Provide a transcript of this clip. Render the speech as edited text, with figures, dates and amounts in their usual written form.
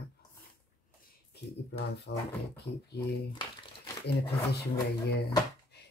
Keep you blindfolded, keep you in a position where you're